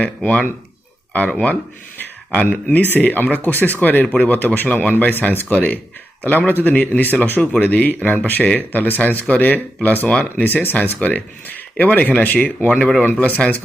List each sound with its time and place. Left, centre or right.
0.2 s speech: left
12.6 s speech: left